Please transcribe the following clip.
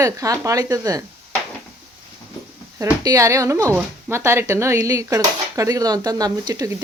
ಖಾರ ಭಾಳ ಐತದ. ರೊಟ್ಟಿ ಯಾರೇ ಅವನು ಅವು ಮತ್ತೆ ಆರಿಟ್ಟನು ಇಲ್ಲಿ ಕಡ್ದಿಡ್ದವ ಅಂತಂದು ನಾನು ಮುಚ್ಚಿಟ್ಟು ಹೋಗಿದ್ದೆ.